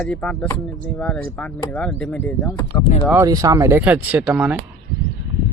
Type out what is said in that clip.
હજી 5-10 મિનિટની વાર, હજી 5 મિનિટ વાર, ધીમે ધીમે જાઉં. કંપની તો આવડી સામે દેખાય જ છે તમને.